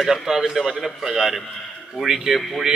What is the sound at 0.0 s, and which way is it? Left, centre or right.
A man's voice, centre.